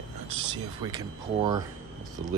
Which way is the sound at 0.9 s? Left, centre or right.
Centre.